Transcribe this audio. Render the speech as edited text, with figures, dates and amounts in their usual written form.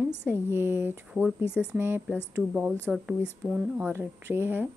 ये 4 पीसेस में plus 2 bowls और 2 स्पून और ट्रे है।